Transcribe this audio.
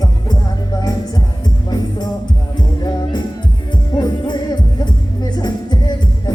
สำราญบ้านฉันมันตรอกหมูดำ พูดไทยมันไม่ชัดเจน